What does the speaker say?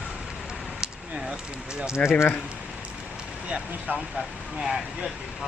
แม่เอากินไปแล้ว แม่ใช่ไหม เนี่ยมีสองกับแม่เยอะกินเขา